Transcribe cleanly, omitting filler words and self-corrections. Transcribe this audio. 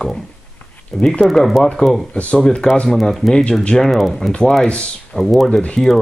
Viktor Gorbatko, a Soviet cosmonaut, major general, and twice awarded Hero